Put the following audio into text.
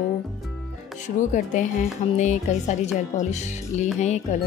शुरू करते हैं। हमने कई सारी जेल पॉलिश ली हैं, ये कलर।